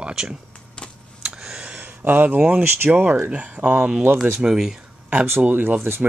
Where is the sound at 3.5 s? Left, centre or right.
Right.